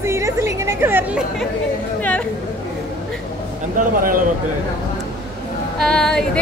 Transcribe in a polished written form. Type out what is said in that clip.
Seriously ഇങ്ങനെയൊക്കെ വരില്ലേ? എന്താണ് പറയാനുള്ളത്? ഇതേ.